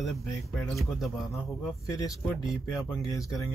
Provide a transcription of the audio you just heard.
Brake pedal को दबाना होगा, फिर इसको डी पे आप एंगेज करेंगे।